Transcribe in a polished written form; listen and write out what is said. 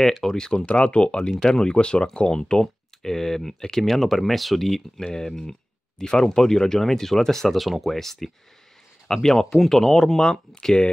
Ho riscontrato all'interno di questo racconto e che mi hanno permesso di fare un po' di ragionamenti sulla testata sono questi. Abbiamo appunto Norma che